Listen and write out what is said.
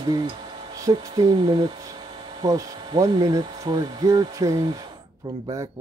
Be 16 minutes plus 1 minute for a gear change from back.